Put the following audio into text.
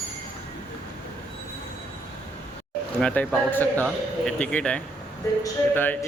तुम्ही आता हे पाहू शकता, हे तिकीट आहे. इथं.